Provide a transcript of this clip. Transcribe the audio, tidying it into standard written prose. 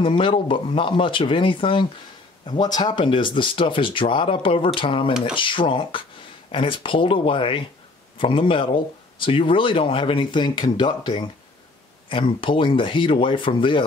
In the middle, but not much of anything. And what's happened is this stuff has dried up over time and it's shrunk and it's pulled away from the metal. So you really don't have anything conducting and pulling the heat away from this.